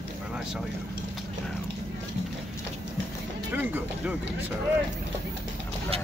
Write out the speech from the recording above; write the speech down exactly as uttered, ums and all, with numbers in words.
When I saw you now. Doing good, doing good. So uh, I'm glad.